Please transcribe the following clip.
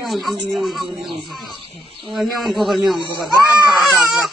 میون زُو، میون زُو، میون زُو۔ میون گوٚبُر، میون گوٚبُر۔ بس، بس، بس، بس۔